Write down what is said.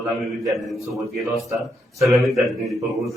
आम्ही विद्यार्थिनींसोबत गेलो असता सगळ्या विद्यार्थिनींची प्रकृती.